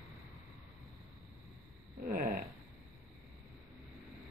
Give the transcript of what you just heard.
Look at that.